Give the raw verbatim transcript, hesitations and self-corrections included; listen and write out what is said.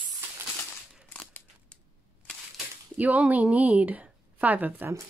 You only need five of them.